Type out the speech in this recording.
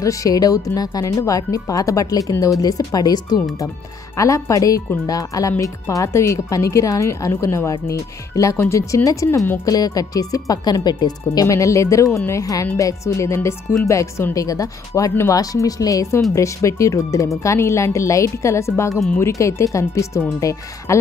Shade అవుతున్నా కానివ్వండి, వాటిని పాత బట్టల కింద వదిలేసి పడేస్తూ ఉంటాం. అలా పడేయకుండా అలా మీకు పాతవి ఇక పనికిరాని అనుకున్న వాటిని ఇలా కొంచెం చిన్న చిన్న ముక్కలుగా కట్ చేసి పక్కన పెట్టేసుకుందాం. ఏమైనా లెదర్ ఉన్న హ్యాండ్ బ్యాగ్స్ లేదంటే స్కూల్ బ్యాగ్స్ ఉంటాయి కదా, వాటిని వాషింగ్ మిషన్లో వేసి బ్రష్ పెట్టి రుద్దలేము. కానీ ఇలాంటి లైట్ కలర్స్ బాగా మురికైతే కనిపిస్తూ ఉంటాయి. అలా.